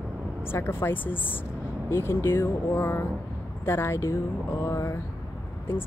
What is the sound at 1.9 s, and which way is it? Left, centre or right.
Speech, left.